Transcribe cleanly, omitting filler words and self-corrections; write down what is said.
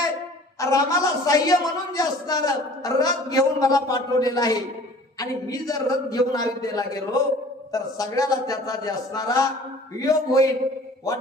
रामाला सहाय्य म्हणून जे असणार रथ घेऊन मला पाठवलेला आहे आणि मी जर रथ घेऊन अयोध्येला गेलो तर सगळ्याला त्याचा जे असणारा वियोग होईल.